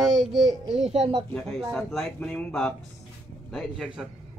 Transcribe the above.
Ilisan mak Nya kay satellite man imong box. Dahil siya sa.